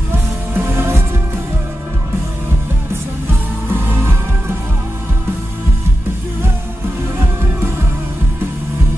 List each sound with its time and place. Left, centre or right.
0.1 s music: right
3.6 s music: right